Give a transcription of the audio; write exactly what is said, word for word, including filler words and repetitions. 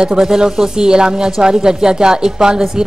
बदल और तौसी एलामिया जारी कर दिया गया। इकबाल वजीर।